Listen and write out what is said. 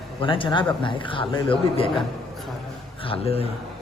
วันนั้นชนะแบบไหนขาดเลยหรือเบียดกัน ขาด ขาดเลย